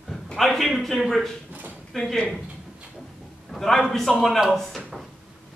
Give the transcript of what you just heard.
I came to Cambridge thinking that I would be someone else.